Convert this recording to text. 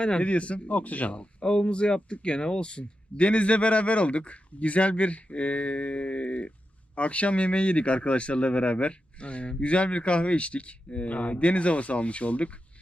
Aynen. Ne diyorsun? Oksijen aldık. Avımızı yaptık, gene olsun. Denizle beraber olduk. Güzel bir akşam yemeği yedik arkadaşlarla beraber. Aynen. Güzel bir kahve içtik. Aynen. Deniz havası almış olduk.